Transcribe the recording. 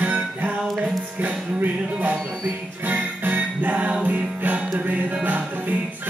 Now let's get the rhythm of the feet. Now we've got the rhythm of the feet.